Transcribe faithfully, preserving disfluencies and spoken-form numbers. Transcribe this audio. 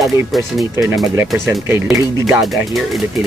Gaga impersonator na mag-represent kay Lady Gaga here in the Philippines.